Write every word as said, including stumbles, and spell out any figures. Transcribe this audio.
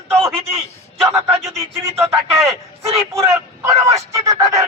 তৌহিদি জনতা যদি জীবিত থাকে, শ্রীপুরের কোন মসজিদে তাদের।